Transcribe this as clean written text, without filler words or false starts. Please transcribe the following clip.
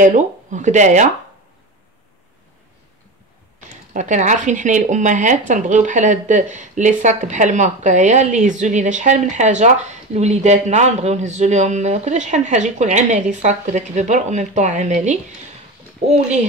ديالو هكذايا. راه كنعارفين حنايا الأمهات تنبغيو بحال هاد les sacs بحال ما هكايا اللي يهزوا لينا شحال من حاجة لوليداتنا، نبغيو نهزوا لهم كذا شحال من حاجة، يكون عملي sac كذا كبير en même temps عملي. وليه.